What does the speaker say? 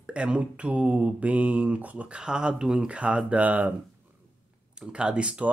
É muito bem colocado em cada história.